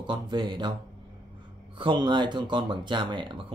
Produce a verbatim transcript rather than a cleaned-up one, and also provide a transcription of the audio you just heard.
Con về đâu. Không ai thương con bằng cha mẹ và không.